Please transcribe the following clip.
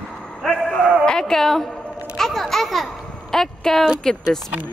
Echo. Echo. Echo, Echo. Echo. Look at this.